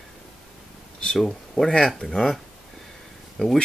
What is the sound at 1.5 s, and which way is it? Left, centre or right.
Speech, centre.